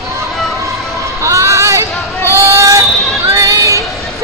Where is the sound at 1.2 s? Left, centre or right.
Right.